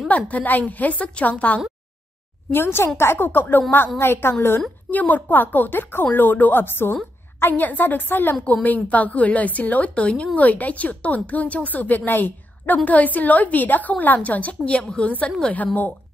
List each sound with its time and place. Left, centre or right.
0.1 s a woman's voice: left
2.5 s a woman's voice: left
4.0 s a woman's voice: left
4.9 s a woman's voice: left
7.6 s a woman's voice: left
8.6 s a woman's voice: left